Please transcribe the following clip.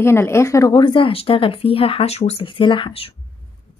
هنا لآخر غرزة هشتغل فيها حشو سلسلة حشو.